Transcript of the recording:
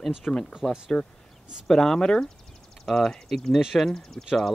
Instrument cluster, speedometer, ignition, which